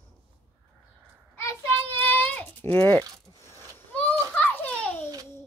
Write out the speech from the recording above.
I sang it. Yeah. More honey.